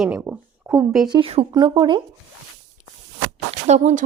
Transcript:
নেব। খুব বেশি শুকনো করে তখন।